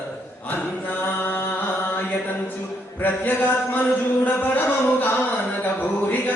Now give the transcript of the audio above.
అన్నాయటంచు ప్రత్యగాత్మను చూడ పరమము కానగ భూరిగా.